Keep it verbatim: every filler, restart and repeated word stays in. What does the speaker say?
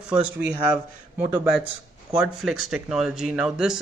First, we have Motobatt's Quadflex technology. Now this